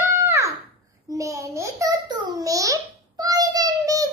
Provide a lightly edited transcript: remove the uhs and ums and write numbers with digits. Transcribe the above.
मैंने तो तुम्हें पॉइजन भी।